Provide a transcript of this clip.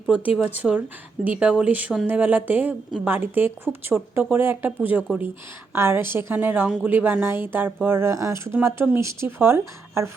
প্রতি বছর দীপাবলির সন্ধেবেলাতে বাড়িতে খুব ছোট্ট করে একটা পুজো করি, আর সেখানে রঙগুলি বানাই, তারপর শুধুমাত্র মিষ্টি ফল আর।